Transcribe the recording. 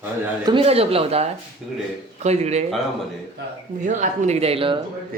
तुम्ही काय झोपला होता? तिकडे. खय तिकडे? काळामध्ये. हे आतमध्ये किती आयलं?